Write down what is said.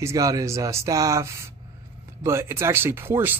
He's got his staff, but it's actually